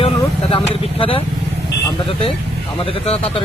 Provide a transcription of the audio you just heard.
অনুরোধ, যাতে আমাদের ভিক্ষা দেয়, আমরা যাতে আমাদের যাতে তাড়াতাড়ি।